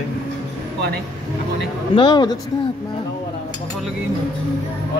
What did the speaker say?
Kuha ni? Ako ni? No, that's not, man. Ako lagi mo.